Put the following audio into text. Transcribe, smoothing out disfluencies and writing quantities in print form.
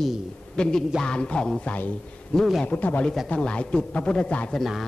เป็นวิญญาณผ่องใสนี่แหละพุทธบริษัททั้งหลายจุดพระพุทธศาสนา